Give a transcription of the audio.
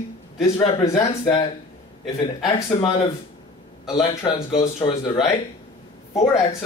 This represents that if an X amount of electrons goes towards the right, 4x